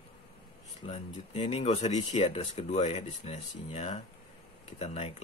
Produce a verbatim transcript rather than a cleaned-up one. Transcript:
Selanjutnya ini nggak usah diisi ya address kedua ya destinasinya. Kita naik.